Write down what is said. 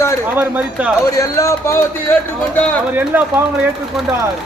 அவர் மரித்தார். அவர் எல்லா பாவத்தையும் ஏற்றுக்கொண்டார். அவர் எல்லா பாவங்களையும் ஏற்றுக்கொண்டார்.